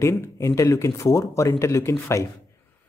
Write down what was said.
Interleukin 4 और interleukin 5।